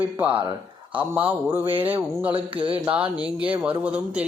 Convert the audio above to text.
தெரிவிப்பார். அம்மா, ஒருவேளை உங்களுக்கு நான் இங்கே வருவதும்.